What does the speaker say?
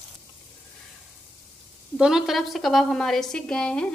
दोनों तरफ से कबाब हमारे सिक गए हैं।